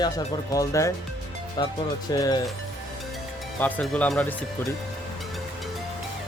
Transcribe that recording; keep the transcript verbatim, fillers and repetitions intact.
আসার পর কল দেয়, তারপর হচ্ছে পার্সেলগুলো আমরা রিসিভ করি।